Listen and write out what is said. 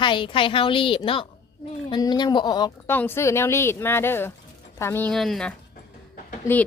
ไข่เฮารีบเนาะ แม่ มันยังบ่ออก ต้องซื้อแนวรีดมาเด้อ ถ้ามีเงินนะ รีด